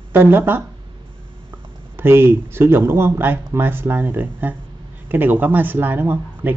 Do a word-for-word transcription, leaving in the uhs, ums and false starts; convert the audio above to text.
Tên lớp đó thì sử dụng đúng không? Đây, my slide này tụi em ha. Cái này cũng có my slide đúng không? Đây.